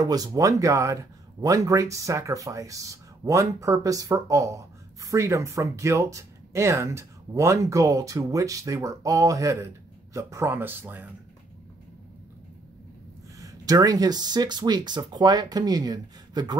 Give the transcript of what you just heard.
Was one God, one great sacrifice, one purpose for all, freedom from guilt, and one goal to which they were all headed, the Promised Land. During his 6 weeks of quiet communion, the